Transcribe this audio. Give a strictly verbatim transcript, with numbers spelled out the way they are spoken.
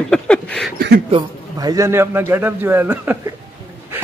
तो भाईजान ने अपना गेटअप जो है ना।